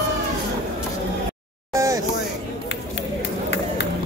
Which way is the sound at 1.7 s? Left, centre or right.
Centre.